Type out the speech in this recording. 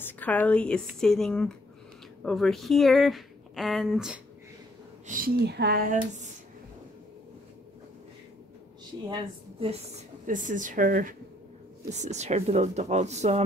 Karleigh is sitting over here, and she has this is her little doll. So